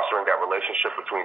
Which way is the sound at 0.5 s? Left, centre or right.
Centre.